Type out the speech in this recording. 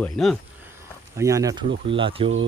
होइन। यहाँनिर ठुलो खुल्ला थियो।